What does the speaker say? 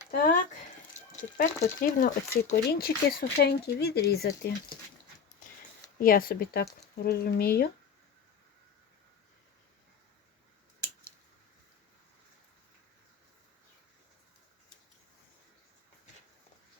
Так, тепер потрібно оці корінчики сухенькі відрізати. Я собі так розумію.